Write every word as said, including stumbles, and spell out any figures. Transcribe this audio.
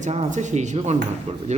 যা আছে সেই হিসেবে কনভার্ট করবে।